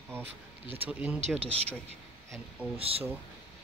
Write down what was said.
Of Little India District and also